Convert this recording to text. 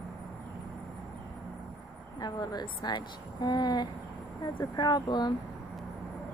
I have a little bit of smudge. That's a problem.